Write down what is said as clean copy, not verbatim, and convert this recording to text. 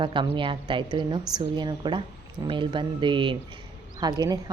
ಕಮ್ಮಿ ಆಗ್ತಾಯಿತ್ತು. ಇನ್ನು ಸೂರ್ಯನೂ ಕೂಡ ಮೇಲೆ ಬಂದು ಹಾಗೆಯೇ.